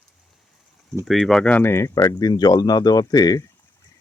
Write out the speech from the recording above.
কিন্তু এই বাগানে কয়েকদিন জল না দেওয়াতে।